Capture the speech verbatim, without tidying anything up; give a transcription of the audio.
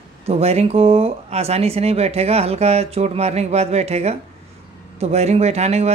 तो बैरिंग को आसानी से नहीं बैठेगा, हल्का चोट मारने के बाद बैठेगा। तो बैरिंग बैठाने के बाद।